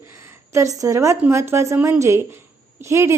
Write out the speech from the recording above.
तर सर्वात महत्त्वाचं म्हणजे हे.